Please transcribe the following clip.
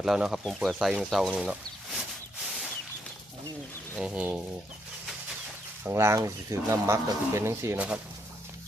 แล้วเนาะครับผมเปิดไซมือเซานี่เนาะ นี่ ข้างล่างสิถือน้ำมักก็สิเป็นจังซี่เนาะครับ